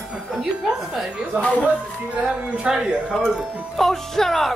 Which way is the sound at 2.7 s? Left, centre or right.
Centre.